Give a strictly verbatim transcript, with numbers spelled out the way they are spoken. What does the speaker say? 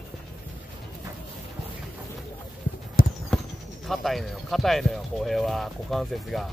硬いのよ、硬いのよ、浩平は股関節が。